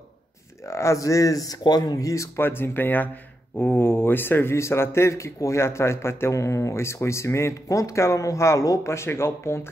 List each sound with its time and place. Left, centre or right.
0.7 s speech: left
2.3 s speech: left